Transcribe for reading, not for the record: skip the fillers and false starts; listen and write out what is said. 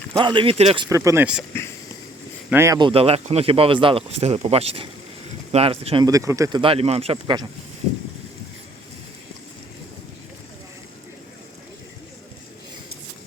Але вітер якось припинився. Ну, я був далеко, ну хіба ви здалеку встигли побачити. Зараз, якщо він буде крутити далі, ми вам ще покажу.